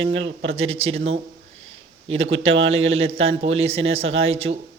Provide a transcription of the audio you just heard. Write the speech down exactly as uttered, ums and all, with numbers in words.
പ്രചരിച്ചിരുന്നു. ഇത് കുറ്റവാളികളിലെത്താൻ പോലീസിനെ സഹായിച്ചു.